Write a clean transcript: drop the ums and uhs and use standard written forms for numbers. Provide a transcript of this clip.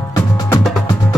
(no speech)